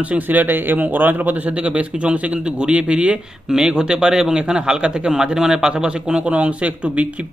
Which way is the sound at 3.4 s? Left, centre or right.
Centre.